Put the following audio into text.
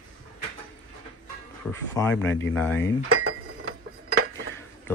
For $5.99. The